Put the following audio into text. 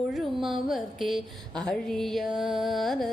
தொழுமவர்க்கே அழியார்.